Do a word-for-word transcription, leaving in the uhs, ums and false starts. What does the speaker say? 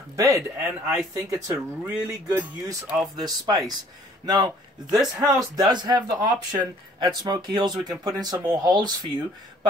Bed, and I think it's a really good use of this space. Now, this house does have the option at Smoky Hills, we can put in some more holes for you, but